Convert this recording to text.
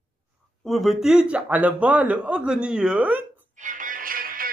وبتيجي على باله أغنية.